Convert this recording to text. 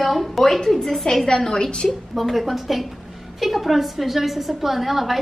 São 8h16 da noite. Vamos ver quanto tempo fica pronto esse feijão e se essa panela vai